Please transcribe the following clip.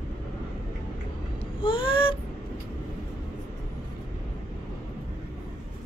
What?